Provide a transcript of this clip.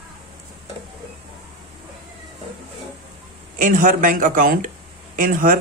In her bank account, in her